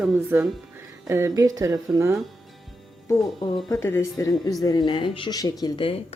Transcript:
Bir tarafını bu patateslerin üzerine şu şekilde.